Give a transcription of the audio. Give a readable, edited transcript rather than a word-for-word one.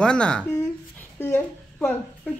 Mana?